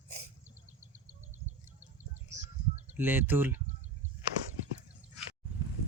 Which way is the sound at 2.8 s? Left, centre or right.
Centre.